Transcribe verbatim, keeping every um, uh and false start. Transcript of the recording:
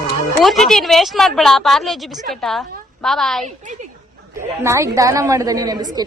ಪೂರ್ತಿ ತಿನ್, ವೇಸ್ಟ್ ಮಾಡ್ಬೇಡ. ಪಾರ್ಲೇಜಿ ಬಿಸ್ಕೆಟಾ? ಬಾಯ್. ನಾಯಿಗ್ ದಾನ ಮಾಡ್ದೆ ನೀನೆ ಬಿಸ್ಕೆಟ್.